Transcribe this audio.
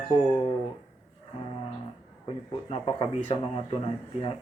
Po, napakabisa mga to na.